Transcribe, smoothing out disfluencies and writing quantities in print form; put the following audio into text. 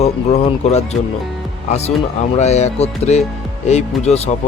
গ্রহণ করার জন্য। আসুন আমরা একত্রে এই পুজো সফল।